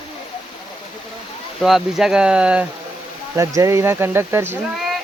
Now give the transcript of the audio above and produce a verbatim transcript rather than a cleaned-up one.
તો આ બીજા લક્ઝરીના કંડક્ટર છે.